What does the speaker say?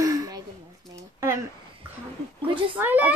Megan was me. We just.